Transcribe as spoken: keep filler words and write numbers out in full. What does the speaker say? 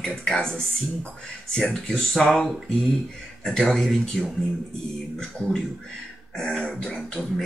De casa cinco, sendo que o Sol e até ao dia vinte e um e, e Mercúrio uh, durante todo o mês.